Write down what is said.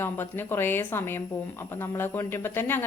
ആകുമ്പോഴത്തേന് കുറേ സമയം പോവും. അപ്പം നമ്മൾ കൊണ്ടുവരുമ്പോൾ തന്നെ അങ്ങനെ.